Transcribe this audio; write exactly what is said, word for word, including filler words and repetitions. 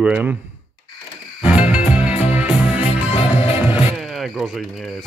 Nie, gorzej nie jest.